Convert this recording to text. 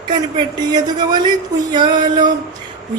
కనిపెట్టి ఎదుగవలి ఉయ్యాలో.